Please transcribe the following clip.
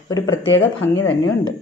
ഒരു പ്രത്യേക ഭംഗി തന്നെയുണ്ട്.